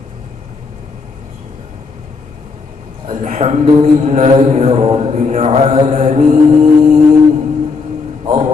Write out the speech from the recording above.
الحمد لله رب العالمين.